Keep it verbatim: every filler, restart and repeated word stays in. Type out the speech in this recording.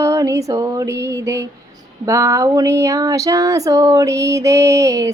सोडी दे. भाऊनी आशा सोडी दे.